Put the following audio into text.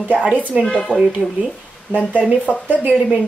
ते 2.5 मिनटं पोळी ठेवली. नंतर मी फक्त 1.5 मिनिट.